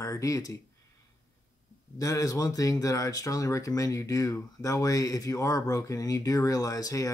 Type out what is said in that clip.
Deity. That is one thing that I'd strongly recommend you do. That way, if you are broken and you do realize, hey,